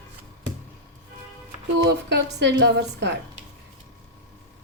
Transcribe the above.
Two of Cups and Lovers card.